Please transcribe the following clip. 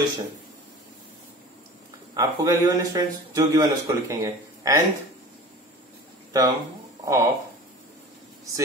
आपको क्या गिवन है स्टूडेंट्स, जो गिवन है उसको लिखेंगे। Nth term of